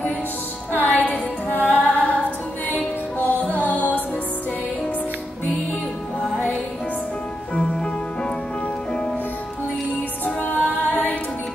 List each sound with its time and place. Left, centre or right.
0.7 s music: left
7.5 s music: centre
10.2 s music: left